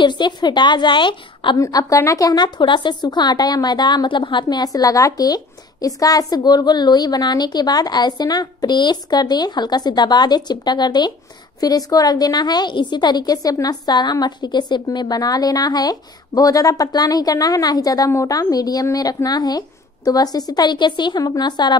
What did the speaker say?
फिर से फिटा जाए। अब करना क्या है ना, थोड़ा सा सूखा आटा या मैदा मतलब हाथ में ऐसे लगा के इसका ऐसे गोल गोल लोई बनाने के बाद ऐसे ना प्रेस कर दें, हल्का से दबा दे, चिपटा कर दें। फिर इसको रख देना है। इसी तरीके से अपना सारा मठरी के शेप में बना लेना है। बहुत ज़्यादा पतला नहीं करना है, ना ही ज़्यादा मोटा, मीडियम में रखना है। तो बस इसी तरीके से हम अपना सारा।